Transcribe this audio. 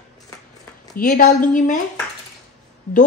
ये डाल दूंगी मैं 2।